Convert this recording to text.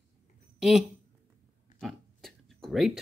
Not great.